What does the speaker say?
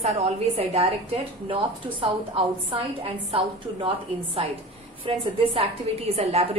Are always directed north to south outside and south to north inside. Friends, this activity is a laboratory.